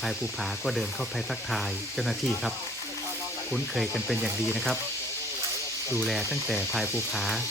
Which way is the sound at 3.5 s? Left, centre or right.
Centre.